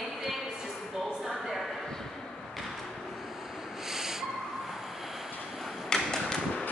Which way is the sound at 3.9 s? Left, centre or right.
Centre.